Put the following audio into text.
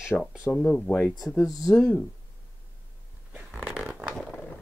Shops on the way to the zoo.